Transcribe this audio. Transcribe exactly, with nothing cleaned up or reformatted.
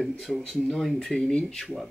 So it's a nineteen inch one.